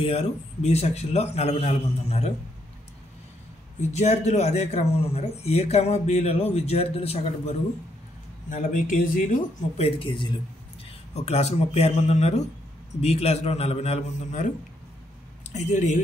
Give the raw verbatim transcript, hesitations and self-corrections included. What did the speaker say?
ఆరు, బి సెక్షన్లో నలభై నాలుగు మంది ఉన్నారు. విద్యార్థులు అదే క్రమంలో ఉన్నారు. ఏ కామా బిలలో విద్యార్థుల సగటు బరువు నలభై కేజీలు, ముప్పై ఐదు కేజీలు. ఒక క్లాసులో ముప్పై ఆరు మంది ఉన్నారు, బి క్లాసులో నలభై నాలుగు మంది ఉన్నారు. అయితే ఇక్కడ ఏ